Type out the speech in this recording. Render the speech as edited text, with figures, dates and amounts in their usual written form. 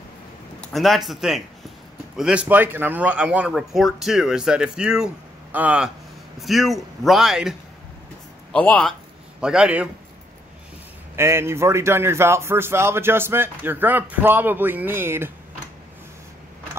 And that's the thing with this bike, and I want to report too, is that if you ride a lot, like I do, and you've already done your first valve adjustment, you're going to probably need